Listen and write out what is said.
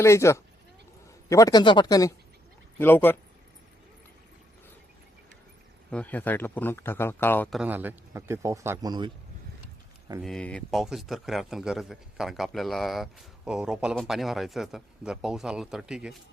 यायचं हे पटकन, चल पटकन ये. ये लवकर. ह्या साईडला पूर्ण ढगाळ काळा वातावरण आलं आहे. नक्कीच पाऊस आगमन होईल आणि पावसाची तर खऱ्या अर्थानं गरज आहे, कारण का आपल्याला रोपाला पण पाणी भरायचं होतं. जर पाऊस आला तर ठीक आहे.